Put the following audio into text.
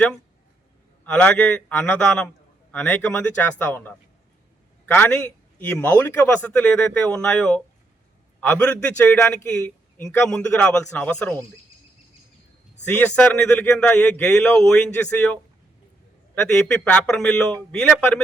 అలాగే అన్నదానం అనేక మంది చేస్తూ ఉన్నారు. కానీ ఈ మౌలిక వసతులు ఏదైతే ఉన్నాయో అభివృద్ధి చేయడానికి ఇంకా ముందుకు రావాల్సిన అవసరం ఉంది. సిఎస్ఆర్ నిధుల కింద ఏ గెయిలో, ఓఎన్జిసియో, లేకపోతే ఏపీ పేపర్ మిల్లో వీళ్ళే పరిమితం.